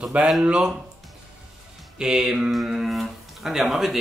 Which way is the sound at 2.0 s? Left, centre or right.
Centre.